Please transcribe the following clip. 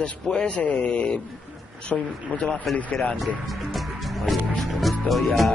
Después soy mucho más feliz que era antes. Oye, esto ya.